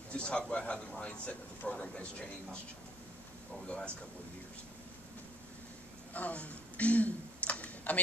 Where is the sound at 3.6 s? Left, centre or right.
Left.